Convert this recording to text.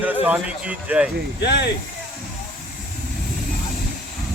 స్వామికి జై. జై.